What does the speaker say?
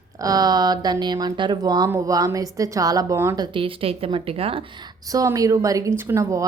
దాన్ని ఏమంటారు, వామ్ వేస్తే చాలా బాగుంటుంది టేస్ట్ అయితే మట్టిగా. సో మీరు మరిగించుకున్న.